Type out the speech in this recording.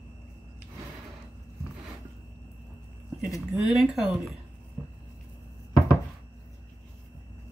Get it good and coated.